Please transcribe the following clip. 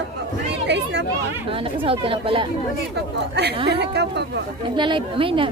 Monetize na po. Ah, nakasahod ka na pala. Hindi pa po. Ikaw pa po. Nagla-live, may